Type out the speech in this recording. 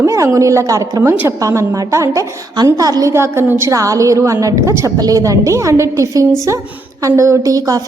రంగునీళ్ళ కార్యక్రమం చెప్పామన్నమాట. అంటే అంత అర్లీగా అక్కడ నుంచి రాలేరు అన్నట్టుగా చెప్పలేదండి. And tiffins and tea coffee.